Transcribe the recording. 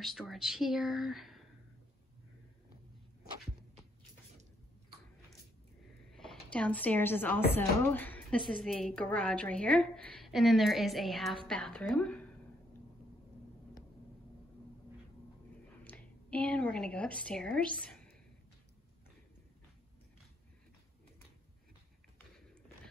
Storage here. Downstairs is also, this is the garage right here. And then there is a half bathroom. And we're gonna go upstairs.